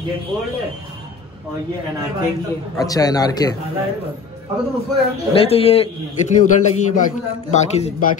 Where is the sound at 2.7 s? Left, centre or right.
Centre.